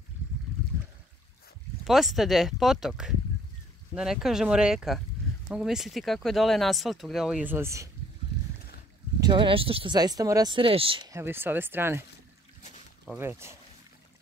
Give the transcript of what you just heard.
Postade potok, da ne kažemo reka. Mogu misliti kako je dole na asfaltu gde ovo izlazi. Znači, ovo je nešto što zaista mora da se reši. Evo i sa ove strane. Pogledajte.